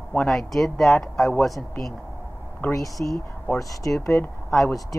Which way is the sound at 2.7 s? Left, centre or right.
Left.